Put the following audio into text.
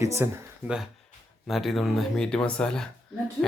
Kitchen എന്താ നാട്ടിൽ നിന്ന് മീറ്റ് മസാല.